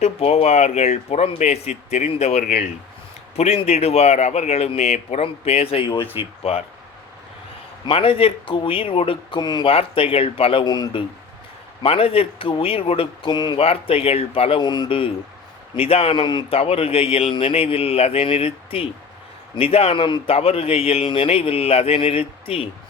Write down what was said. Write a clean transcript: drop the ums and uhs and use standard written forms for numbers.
போவார்கள் புறம்பேசித் திரிந்தவர்கள், புரிந்திடுவார் அவர்களுமே புறம் பேச யோசிப்பார். மனதிற்கு உயிர் கொடுக்கும் வார்த்தைகள் பல உண்டு. மனதிற்கு உயிர் கொடுக்கும் வார்த்தைகள் பல உண்டு. நிதானம் தவறுகையில் நினைவில் அதை நிறுத்தி, நிதானம் தவறுகையில் நினைவில் அதை நிறுத்தி.